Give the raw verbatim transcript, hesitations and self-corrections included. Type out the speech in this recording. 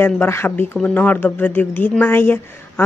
برحب بيكم النهارده بفيديو جديد معايا.